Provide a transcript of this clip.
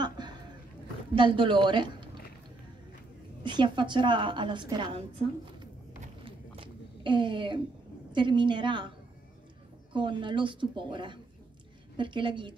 Dal dolore, si affaccerà alla speranza e terminerà con lo stupore, perché la vita.